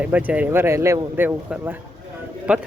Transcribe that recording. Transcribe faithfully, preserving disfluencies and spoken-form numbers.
બજારે વરે લેવું દેવું કરવા.